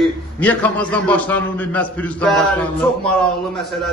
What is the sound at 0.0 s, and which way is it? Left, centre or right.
Speech, centre.